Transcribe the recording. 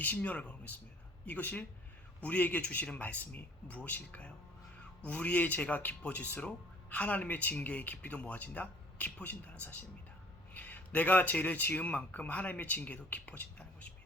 20년을 보냈습니다. 이것이 우리에게 주시는 말씀이 무엇일까요? 우리의 죄가 깊어질수록 하나님의 징계의 깊이도 모아진다? 깊어진다는 사실입니다. 내가 죄를 지은 만큼 하나님의 징계도 깊어진다는 것입니다.